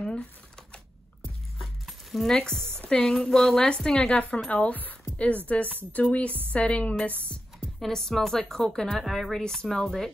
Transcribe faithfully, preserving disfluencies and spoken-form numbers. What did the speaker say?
Next thing, well, last thing I got from e l f is this dewy setting mist, and it smells like coconut. I already smelled it.